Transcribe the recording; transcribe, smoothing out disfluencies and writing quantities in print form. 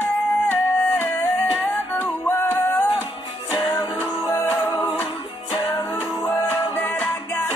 Tell the world, tell the world, tell the world that I got.